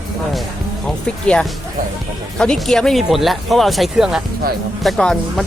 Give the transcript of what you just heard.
เออของ fix เกียร์ ใช่ครับ คราวนี้เกียร์ไม่มีผลแล้ว เพราะว่าเราใช้เครื่องแล้ว ใช่ครับ แต่ก่อนมัน